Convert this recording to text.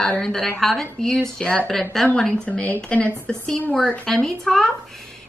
Pattern that I haven't used yet, but I've been wanting to make, and it's the Seamwork Emmy top.